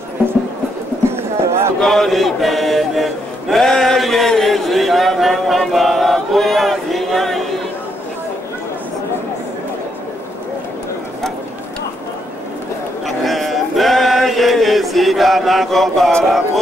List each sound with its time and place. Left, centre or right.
1.1 s a sound: right
1.8 s chant: centre
13.0 s male singing: centre